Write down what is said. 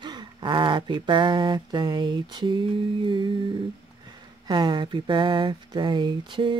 Happy birthday to you. Happy birthday to